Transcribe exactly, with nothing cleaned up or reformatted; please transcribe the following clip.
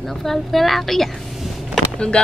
Nou pral pran lari a. Nou.